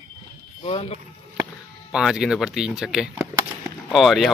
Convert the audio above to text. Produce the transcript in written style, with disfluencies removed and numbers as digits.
5 गेंदों पर 3 छक्के और यह।